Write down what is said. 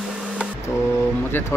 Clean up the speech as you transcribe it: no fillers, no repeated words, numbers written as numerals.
तो मुझे थोड़ा।